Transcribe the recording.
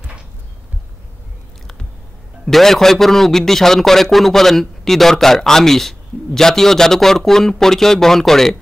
দেহের ক্ষয়পূরণ ও বৃদ্ধি সাধন করে কোন উপাদানটি দরকার? আমিষ। জাতীয় জাদুঘর কোন পরিচয় বহন করে?